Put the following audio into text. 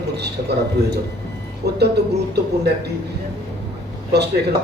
প্রতিষ্ঠা করা প্রয়োজন। অত্যন্ত গুরুত্বপূর্ণ একটি প্রশ্ন এখানে।